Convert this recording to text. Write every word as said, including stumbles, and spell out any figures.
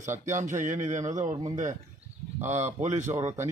ಸತ್ಯಾಂಶ ಏನಿದೆ ಅನ್ನೋದು ಅವ್ರ ಮುಂದೆ ಪೊಲೀಸ್ ಅವರು ತನಿಖೆ.